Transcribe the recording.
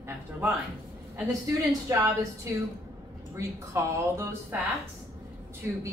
after line. And the student's job is to recall those facts, to be